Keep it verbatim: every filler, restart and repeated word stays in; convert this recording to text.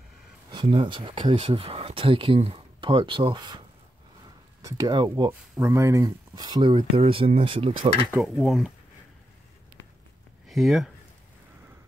So now it's a case of taking pipes off to get out what remaining fluid there is in this. It looks like we've got one here.